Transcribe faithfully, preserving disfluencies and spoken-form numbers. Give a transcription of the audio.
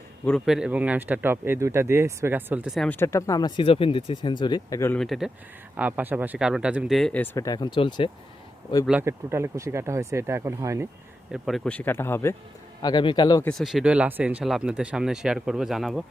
গ্রুপের এবং অ্যামস্টার টপ, এই দুইটা দিয়ে স্প্রে কাজ চলতেছে। অ্যামস্টার টপ না, আমরা সিজোফিন দিচ্ছি সেঞ্চুরি অ্যাগ্রো লিমিটেডে, আর পাশাপাশি কার্বনডাজিম দিয়ে স্প্রেটা এখন চলছে। ওই ব্লকের টোটালে কুশি কাটা হয়েছে, এটা এখন হয়নি, এরপরে কুশি কাটা হবে। আগামীকালেও কিছু শিডিউল আছে, ইনশাল্লাহ আপনাদের সামনে শেয়ার করব, জানাবো।